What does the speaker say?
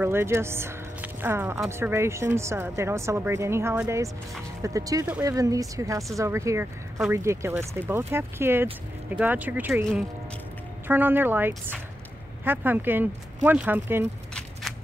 Religious observations. They don't celebrate any holidays. But the two that live in these two houses over here are ridiculous. They both have kids. They go out trick-or-treating, turn on their lights, have pumpkin, one pumpkin.